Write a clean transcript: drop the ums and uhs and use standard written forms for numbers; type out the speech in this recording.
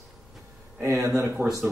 And then, of course, the